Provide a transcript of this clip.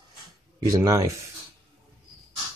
Use a knife.